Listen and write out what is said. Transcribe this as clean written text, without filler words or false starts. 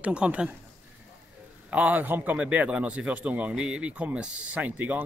Om kampen? Ja, HamKam er bedre enn oss i første omgang. Vi kommer seint i gang.